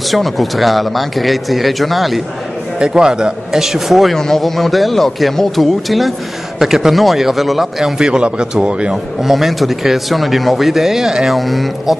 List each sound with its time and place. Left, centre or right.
0.1 s speech: centre
2.8 s speech: centre
4.1 s speech: centre
8.0 s a man's voice: centre
9.2 s speech: centre
11.3 s speech: centre